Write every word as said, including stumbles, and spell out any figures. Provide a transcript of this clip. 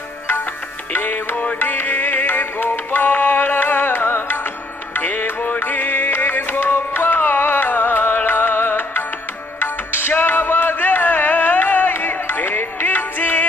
येवोनी गोपाळ, येवोनी गोपाळा, श्याम देई भेटीची.